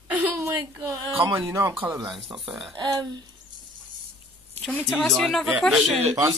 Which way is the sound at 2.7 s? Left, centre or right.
Right.